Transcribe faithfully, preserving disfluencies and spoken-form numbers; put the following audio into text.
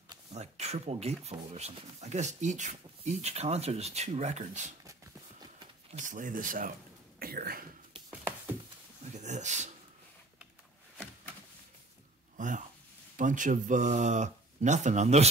Like triple gatefold or something. I guess each, each concert is two records. Let's lay this out here. Look at this. Wow. Bunch of uh, nothing on those.